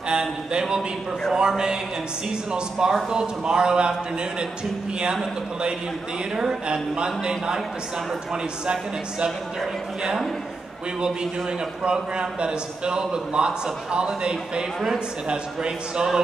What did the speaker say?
And they will be performing in Seasonal Sparkle tomorrow afternoon at 2 p.m. at the Palladium Theater, and Monday night, December 22nd at 7:30 p.m. We will be doing a program that is filled with lots of holiday favorites. It has great solo